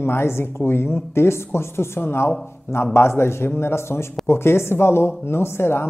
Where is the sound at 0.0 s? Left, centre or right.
Left.